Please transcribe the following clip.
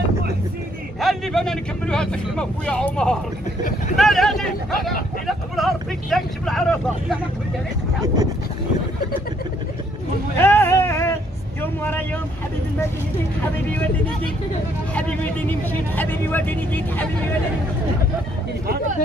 المحسنين. هل اللي بنا نكملوا هذه الخدمة خويا عمر؟ مال هذه؟ الا قبلها ربي كذاك تجيب العرفة. لا ما قبلتها. يوم ورا يوم حبيبي المدينة جيت، حبيبي وديني جيت، حبيبي وديني مشيت، حبيبي وديني جيت، حبيبي وديني.